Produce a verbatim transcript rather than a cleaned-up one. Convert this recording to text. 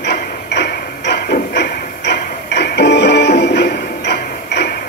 (no speech)